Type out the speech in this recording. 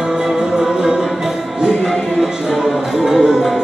Hicran.